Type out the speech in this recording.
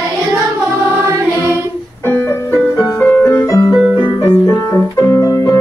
In the morning.